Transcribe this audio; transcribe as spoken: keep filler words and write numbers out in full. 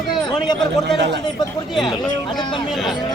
ಗೋಣಿಗೆ ಕೊಡ್ತಾರೆ, ಇಪ್ಪತ್ತು ಕೊಡ್ತೀಯ, ಅದಕ್ಕೆ ಕಮ್ಮಿ ಇಲ್ಲ.